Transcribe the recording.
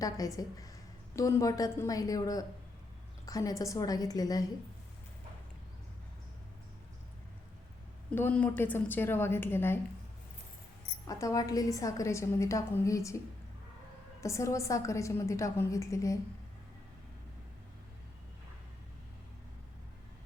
टाकायचे. 2 bottle mile एवढं खाण्याचा सोडा घेतलेला आहे. 2 मोठे चमचे रवा घेतलेला आहे. आता वाटलेली साखर याच्यामध्ये टाकून घ्यायची. तर सर्व साखर याच्यामध्ये टाकून घेतलेली आहे.